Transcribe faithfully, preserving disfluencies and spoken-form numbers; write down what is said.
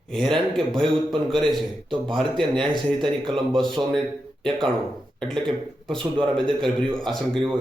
હેરાન કે ભય ઉત્પન્ન કરે છે, તો ભારતીય ન્યાય સંહિતાની કલમ બસો ને એકાણું, એટલે કે પશુ દ્વારા બેદરકારીભર્યું આચરણ કર્યું હોય.